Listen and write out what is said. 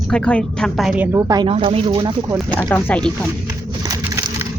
ค่อยๆทำไปเรียนรู้ไปเนาะเราไม่รู้เนาะทุกคนเดี๋ยวเอาตองใส่อีกก่อน